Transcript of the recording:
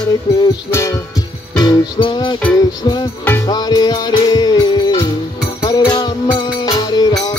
Hare Krishna, Krishna Krishna, Hare Hare, Hare Rama, Hare Rama.